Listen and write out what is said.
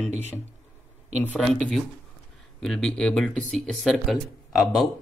Condition. In front view, you will be able to see a circle above.